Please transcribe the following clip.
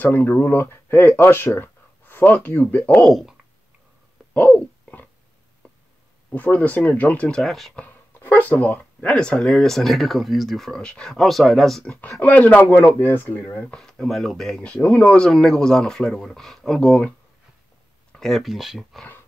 Telling Derulo, hey, Usher, fuck you, oh. Oh. Before the singer jumped into action. First of all, that is hilarious. A nigga confused you for Usher. I'm sorry, that's... Imagine I'm going up the escalator, right? In my little bag and shit. Who knows if a nigga was on a flight or whatever. I'm going happy and shit.